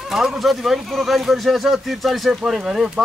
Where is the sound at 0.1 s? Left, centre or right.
Centre.